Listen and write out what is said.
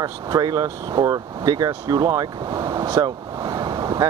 Trailers or diggers you like. So.